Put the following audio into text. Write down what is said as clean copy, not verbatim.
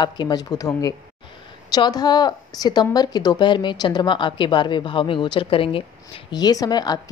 आपके मजबूत होंगे। 14 सितंबर की दोपहर में चंद्रमा आपके 12वें भाव में गोचर करेंगे। ये समय आपके